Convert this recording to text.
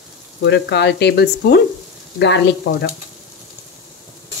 ஒரு 1/4 table spoon garlic powder.